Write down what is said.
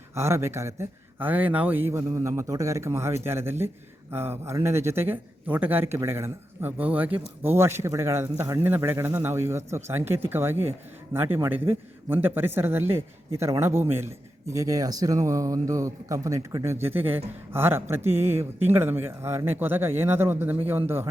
ಆಹಾರ ಬೇಕಾಗುತ್ತೆ. ಹಾಗಾಗಿ ನಾವು ಈ ಒಂದು ನಮ್ಮ ತೋಟಗಾರಿಕಾ ಮಹಾವಿದ್ಯಾಲಯದಲ್ಲಿ ಅರಣ್ಯದ ಜೊತೆಗೆ ತೋಟಗಾರಿಕೆ ಬೆಳೆಗಳನ್ನು, ಬಹುವಾರ್ಷಿಕ ಬೆಳೆಗಳಾದಂಥ ಹಣ್ಣಿನ ಬೆಳೆಗಳನ್ನು ನಾವು ಇವತ್ತು ಸಾಂಕೇತಿಕವಾಗಿ ನಾಟಿ ಮಾಡಿದ್ವಿ. ಮುಂದೆ ಪರಿಸರದಲ್ಲಿ ಈ ಥರ ಒಣಭೂಮಿಯಲ್ಲಿ ಹೀಗೆ ಹಸಿರಿನ ಒಂದು ಕಂಪನಿ ಇಟ್ಕೊಂಡು ಜೊತೆಗೆ ಆಹಾರ ಪ್ರತಿ ತಿಂಗಳು ನಮಗೆ ಅರಣ್ಯಕ್ಕೆ ಹೋದಾಗ ಏನಾದರೂ ಒಂದು ನಮಗೆ ಒಂದು.